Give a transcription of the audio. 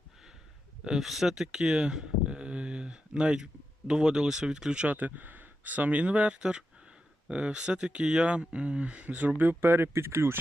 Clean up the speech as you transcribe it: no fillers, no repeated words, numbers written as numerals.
Все-таки навіть доводилося відключати сам інвертор. Все-таки я зробив перепідключення.